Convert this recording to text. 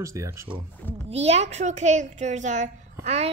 The actual characters are Iron.